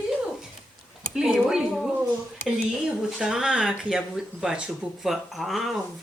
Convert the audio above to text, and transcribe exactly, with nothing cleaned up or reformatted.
Ліву, ліву. Ліву, так. Я бу- бачу буква А.